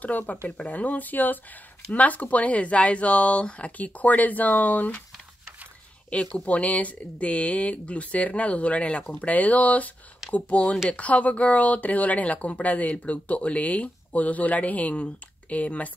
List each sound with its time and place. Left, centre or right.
0.0 s speech: left
6.0 s speech: left